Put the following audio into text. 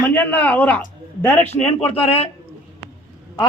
ಮಂಜಣ್ಣ ಅವರ ಡೈರೆಕ್ಷನ್ ಏನು ಕೊಡ್ತಾರೆ?